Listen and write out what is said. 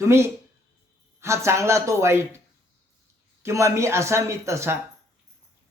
तुम्ही हा चांगला तो वाईट किंवा मी असा मी तसा.